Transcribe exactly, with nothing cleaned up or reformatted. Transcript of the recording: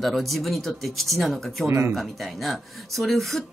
だろう、自分にとって吉なのか凶なのかみたいな、それをふっ